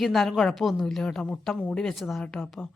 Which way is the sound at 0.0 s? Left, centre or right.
Centre.